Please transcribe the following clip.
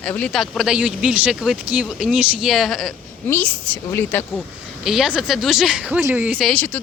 В літак продають більше квитків, ніж є місць в літаку. І я за це дуже хвилююся. Я ще тут.